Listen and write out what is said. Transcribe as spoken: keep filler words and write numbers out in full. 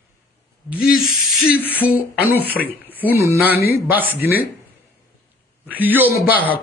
Gisi fu anufri fu nu nani Basse Guinée yo mo ba.